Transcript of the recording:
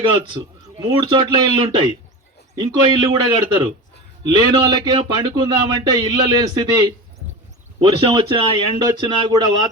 కావచ్చు, 3 చోట్ల ఇల్లు ఉంటాయి, ఇంకో ఇల్లు కూడా కడతారు. లేని వాళ్ళకేమో పండుకుందామంటే ఇల్లు లేని స్థితి. వర్షం వచ్చినా ఎండ వచ్చినా కూడా.